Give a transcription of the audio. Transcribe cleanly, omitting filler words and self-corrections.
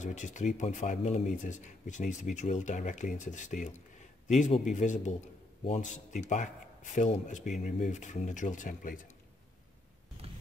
Which is 3.5 millimeters, which needs to be drilled directly into the steel. These will be visible once the back film has been removed from the drill template.